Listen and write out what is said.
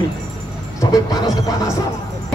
Sampai panas kepanasan.